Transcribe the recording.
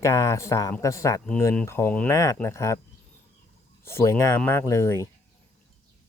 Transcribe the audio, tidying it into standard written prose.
กาสามกษัตริย์เงินทองนาคนะครับ สวยงามมากเลย